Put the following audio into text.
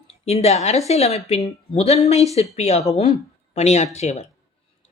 இந்த அரசியலமைப்பின் முதன்மை சிற்பியாகவும் பணியாற்றியவர்.